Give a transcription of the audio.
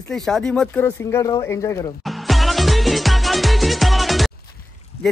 इसलिए शादी मत करो, सिंगल रहो, एंजॉय करो।